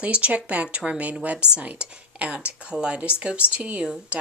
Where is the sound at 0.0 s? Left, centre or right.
Right.